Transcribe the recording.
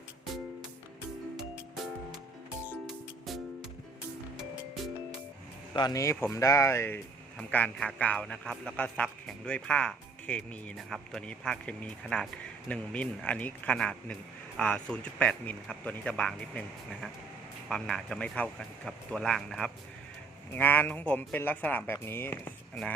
ตอนนี้ผมได้ทำการทากาวนะครับ แล้วก็ซับแข็งด้วยผ้าเคมีนะครับ ตัวนี้ผ้าเคมีขนาด 1 มิล อันนี้ขนาด 0.8 มิลครับ ตัวนี้จะบางนิดนึงนะฮะ ความหนาจะไม่เท่ากันกับตัวล่างนะครับ งานของผมเป็นลักษณะแบบนี้นะ